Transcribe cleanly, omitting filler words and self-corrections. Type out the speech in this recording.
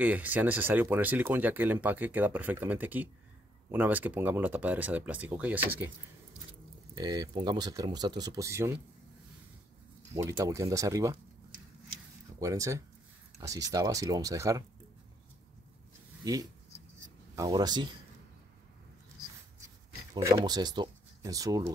Que sea necesario poner silicón, ya que el empaque queda perfectamente aquí una vez que pongamos la tapadera esa de plástico, ok. Así es que pongamos el termostato en su posición, bolita volteando hacia arriba, acuérdense, así estaba, así lo vamos a dejar. Y ahora sí, pongamos esto en su lugar.